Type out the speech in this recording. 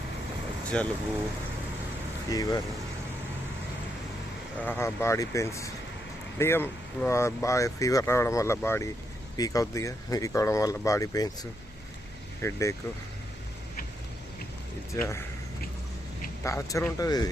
జలుబు, fever, body pains. అంటే ఇక బాగా ఫీవర్ రావడం వల్ల బాడీ వీక్ అవుతుంది. వీక్ అవడం వల్ల body pains, headache, ఇది టార్చర్ ఉంటుంది ఇది.